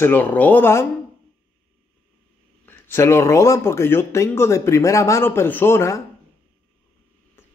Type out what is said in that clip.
Se lo roban. Se lo roban porque yo tengo de primera mano personas.